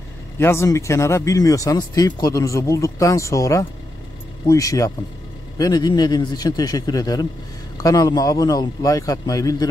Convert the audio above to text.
Yazın bir kenara, bilmiyorsanız teyip kodunuzu bulduktan sonra bu işi yapın. Beni dinlediğiniz için teşekkür ederim. Kanalıma abone olup like atmayı, bildirim